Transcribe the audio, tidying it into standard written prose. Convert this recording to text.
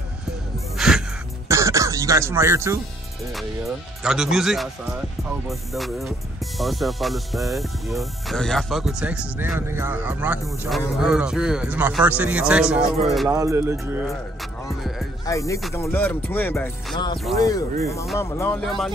You guys from right here too? Yeah. Y'all do music? Outside, whole bunch of double M. Wholesale follow stash, yeah. Yeah, I fuck with Texas now, nigga. I'm rocking with y'all. This is my first city in Texas. Long live the drill. Long live H. Hey, niggas don't love them twin back. Nah, for real. My mama, long live my.